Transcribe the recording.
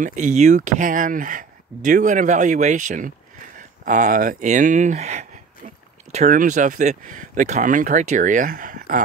You can do an evaluation in terms of the common criteria.